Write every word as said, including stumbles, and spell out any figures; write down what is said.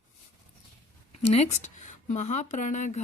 Next ಮಹಾಪ್ರಾಣ.